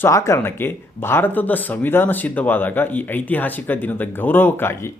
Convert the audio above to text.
So ಆ ಕಾರಣಕ್ಕೆ ಭಾರತದ ಸಂವಿಧಾನ ಸಿದ್ಧವಾದಾಗ ಈ ಐತಿಹಾಸಿಕ ದಿನದ ಗೌರವಕ್ಕಾಗಿ.